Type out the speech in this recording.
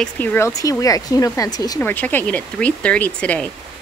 eXp Realty. We are at Kihinu Plantation and we're checking out unit 330 today.